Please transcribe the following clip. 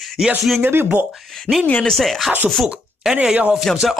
Yɛ so yɛnya bi bɔ ne nea ne sɛ Hearts of Oak ɛne ɛyɛ Hoffenheim sɛ.